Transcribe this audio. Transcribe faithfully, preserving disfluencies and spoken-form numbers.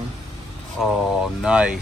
Oh, nice.